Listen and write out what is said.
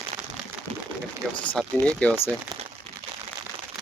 কেউ আছে ছাতি নিয়ে, কেউ আছে।